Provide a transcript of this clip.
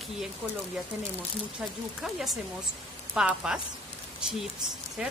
Aquí en Colombia tenemos mucha yuca y hacemos papas, chips, ¿cierto?